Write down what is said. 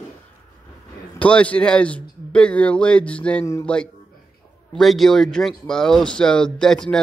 Plus, it has bigger lids than, like, regular drink bottles, so that's another